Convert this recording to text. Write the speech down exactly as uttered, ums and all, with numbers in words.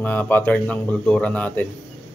uh, pattern ng moldura natin.